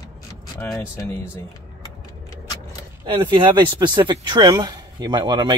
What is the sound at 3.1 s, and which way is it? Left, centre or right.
Speech, right.